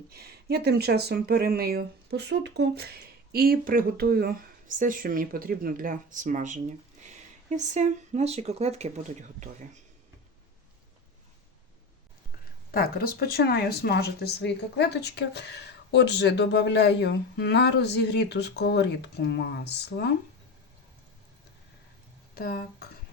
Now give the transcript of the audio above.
Я тим часом перемию посудку і приготую все, що мені потрібно для смаження. І все, наші котлетки будуть готові. Так, розпочинаю смажити свої котлеточки. Отже, додаю на розігріту сковорідку масло. Так.